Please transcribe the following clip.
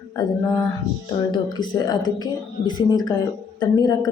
ಅದನ್ನು ತೊಳೆದು ಅದಕ್ಕೆ ಬಿಸಿ ನೀರು ತಣ್ಣೀರು.